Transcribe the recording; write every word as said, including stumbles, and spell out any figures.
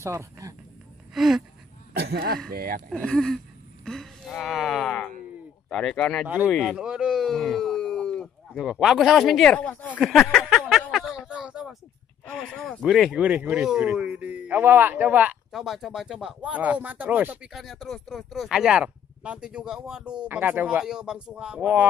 Sor. Beak ini. Ah, tarikannya cuy. Waduh. Hmm. Bagus, awas minggir. Awas, awas, awas, awas, awas, awas, awas, awas, awas, awas. Gurih, gurih, gurih, gurih. Coba, Pak, coba. Coba, coba, coba. Waduh, mantap, terus. Mantap ikannya, terus, terus, terus. Hajar. Nanti juga, waduh, Bang Suha, Angkat coba. Ayo, Bang Suha. Wah.